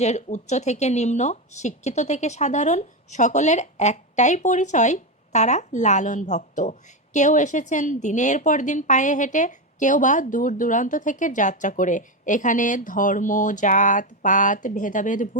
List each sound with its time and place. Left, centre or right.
0.0 s speech: left